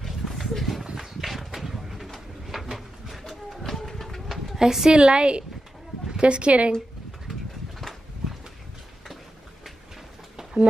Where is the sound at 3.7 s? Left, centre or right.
Centre.